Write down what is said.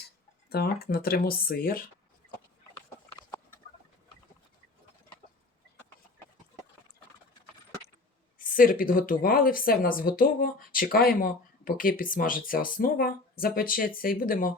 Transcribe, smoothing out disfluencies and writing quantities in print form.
Так, натримо сир. Сир підготували, все в нас готово. Чекаємо, поки підсмажиться основа, запечеться, і будемо